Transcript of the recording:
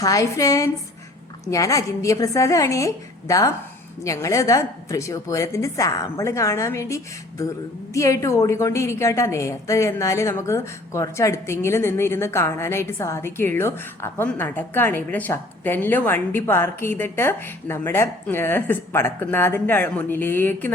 Hi friends, ഞാൻ അചിന്ത്യ പ്രസാദാണേ. ഞങ്ങൾ ഇതാ തൃശ്ശൂർ പൂരത്തിന്റെ സാമ്പിള് കാണാൻ വേണ്ടി ധൃതിയായിട്ട് ഓടിക്കൊണ്ടിരിക്കാട്ടാ. നേരത്തെ ചെന്നാലേ നമുക്ക് കുറച്ചടുത്തെങ്കിലും നിന്നിരുന്ന് കാണാനായിട്ട് സാധിക്കുകയുള്ളൂ. അപ്പം നടക്കാണ്. ഇവിടെ ശക്തനിൽ വണ്ടി പാർക്ക് ചെയ്തിട്ട് നമ്മുടെ വടക്കുന്നാഥന്റെ മുന്നിലേക്ക്.